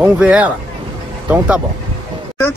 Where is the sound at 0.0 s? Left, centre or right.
Centre.